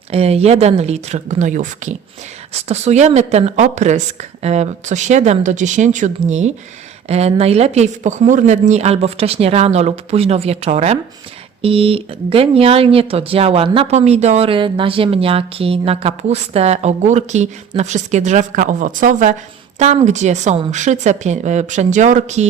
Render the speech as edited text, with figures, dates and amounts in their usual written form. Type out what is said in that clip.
1 litr gnojówki. Stosujemy ten oprysk co 7 do 10 dni, najlepiej w pochmurne dni albo wcześnie rano lub późno wieczorem. I genialnie to działa na pomidory, na ziemniaki, na kapustę, ogórki, na wszystkie drzewka owocowe. Tam, gdzie są mszyce, przędziorki.